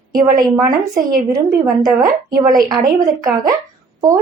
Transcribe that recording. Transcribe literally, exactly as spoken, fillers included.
இவளை மணம் செய்ய விரும்பி வந்தவர் இவளை அடைவதற்காக.